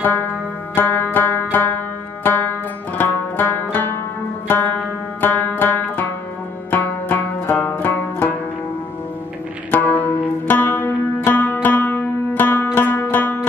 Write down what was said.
(no speech)